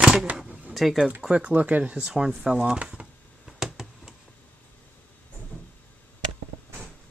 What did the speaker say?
Take a quick look at his horn fell off.